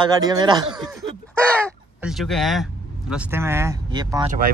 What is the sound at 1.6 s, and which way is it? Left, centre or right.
Speech, centre.